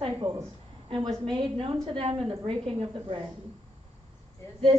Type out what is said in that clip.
Disciples, and was made known to them in the breaking of the bread. This